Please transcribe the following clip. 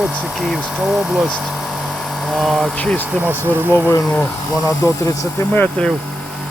Це Київська область. Чистимо свердловину, вона до 30 метрів.